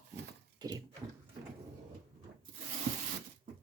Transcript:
Кріп.